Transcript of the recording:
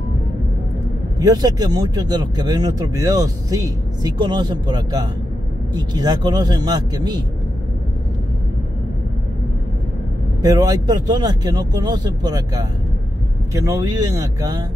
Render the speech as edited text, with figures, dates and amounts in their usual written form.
Yo sé que muchos de los que ven nuestros videos sí conocen por acá. Y quizás conocen más que mí. Pero hay personas que no conocen por acá, que no viven acá.